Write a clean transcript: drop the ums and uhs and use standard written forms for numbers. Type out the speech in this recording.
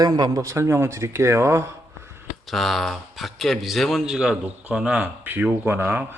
사용 방법 설명을 드릴게요. 자, 밖에 미세먼지가 높거나 비 오거나.